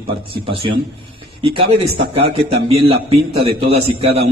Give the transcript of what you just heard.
Participación. Y cabe destacar que también la pinta de todas y cada